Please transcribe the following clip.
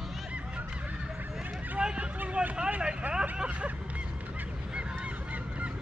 Try to pull one highlight, huh?